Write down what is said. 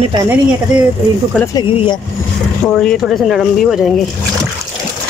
पहने नहीं है, कहते इनको कलफ लगी हुई है और ये थोड़े से नरम भी हो जाएंगे।